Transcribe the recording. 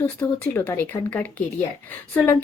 হচ্ছিল তার এখানকার কেরিয়ার। সোলাঙ্কি।